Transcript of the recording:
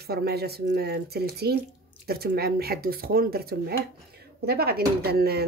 فرماجات مثلثين درتهم معاه من حد سخون، درتهم معاه. ودابا غادي نبدا.